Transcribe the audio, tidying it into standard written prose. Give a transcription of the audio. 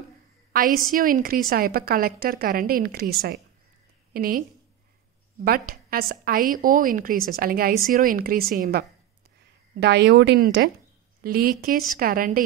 ICO increase ആയപ്പോൾ collector current increase ആയി. ഇനി but as IO increases അല്ലെങ്കിൽ I0 increase ചെയ്യുമ്പം ഡയോഡിന്റെ ലീക്കേജ് കറണ്ട്.